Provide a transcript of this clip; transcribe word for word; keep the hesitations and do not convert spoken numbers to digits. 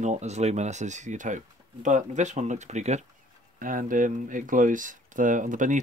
Not as luminous as you'd hope. But this one looks pretty good, and um, it glows the on the beneath.